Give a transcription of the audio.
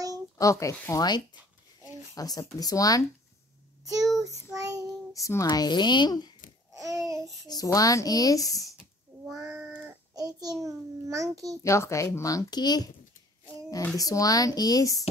Okay, point. Also, this one? Two smiling. Smiling. This one is? 1, 18 monkey. Okay, monkey. And this one is?